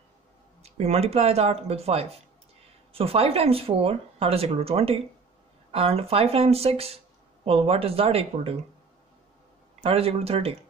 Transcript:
We multiply that with 5. So 5 times 4, that is equal to 20, and 5 times 6, well, what is that equal to? That is equal to 30.